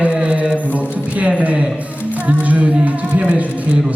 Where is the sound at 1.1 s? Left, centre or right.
Right.